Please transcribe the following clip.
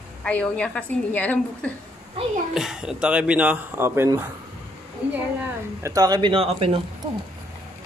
Ayaw niya kasi hindi niya alam buksan. Ito, Kevin, oh. Open mo. Hindi niya alam. Ito, Kevin, oh. Open mo. Ito.